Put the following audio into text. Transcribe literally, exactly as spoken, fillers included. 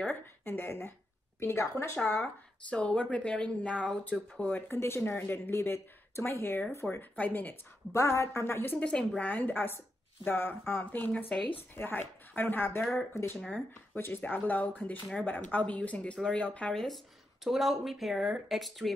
And then, piniga ko na siya. So, we're preparing now to put conditioner and then leave it to my hair for five minutes. But I'm not using the same brand as the um, thing says. I, I don't have their conditioner, which is the Aglow conditioner, but I'm, I'll be using this L'Oreal Paris Total Repair Extreme.